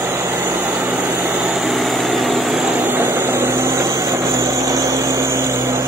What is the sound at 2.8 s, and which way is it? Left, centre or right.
Vehicle, right.